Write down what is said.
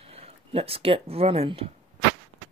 Let's get running.